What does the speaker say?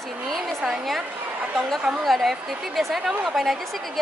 Sini misalnya, atau enggak kamu nggak ada FTV, biasanya kamu ngapain aja sih kegiatan?